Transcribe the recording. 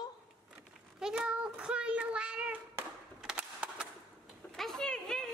We go climb the ladder.